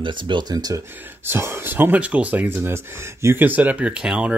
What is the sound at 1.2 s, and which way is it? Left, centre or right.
Speech, right.